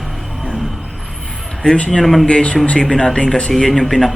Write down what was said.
Yan. Ayusin nyo naman guys yung CV natin kasi yan yung pinaka